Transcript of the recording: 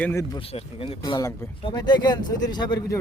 গেঞ্জি বসছে আর কি, গেঞ্জি খোলা লাগবে। সবাই দেখেন চৌধুরী সাহেবের ভিডিও।